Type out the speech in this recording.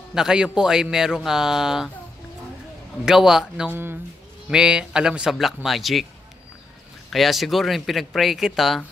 Na kayo po ay merong gawa nung may alam sa black magic. Kaya siguro yung pinag-pray kita,